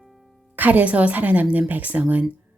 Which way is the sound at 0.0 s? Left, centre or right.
Centre.